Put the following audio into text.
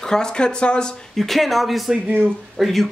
Crosscut saws, you can obviously do, or you